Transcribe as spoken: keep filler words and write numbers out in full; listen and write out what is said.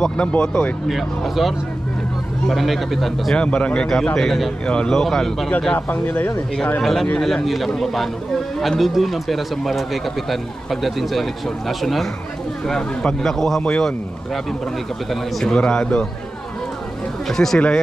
Hawak ng boto eh. Yeah. Pastor, barangay kapitan, Pastor. Yan, barangay captain. Yun talaga. Oh, local. Barangay. Igagapang nila yun eh. Ika- alam na alam nila kung paano. Ando doon ang pera sa barangay kapitan pagdating sa eleksyon. National, grabe. Pag nakuha mo yon, Grabe yung barangay kapitan ng sigurado. Kasi sila.